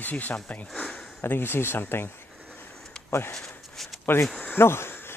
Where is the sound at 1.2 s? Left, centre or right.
Left.